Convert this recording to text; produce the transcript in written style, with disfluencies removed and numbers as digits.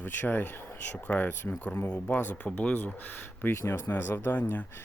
Зазвичай шукають собі кормову базу поблизу, бо їхнє основне завдання.